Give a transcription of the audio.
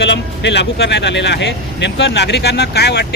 कलम हे लागू करण्यात आलेलं आहे. नेमकं नागरिकांना काय वाटते?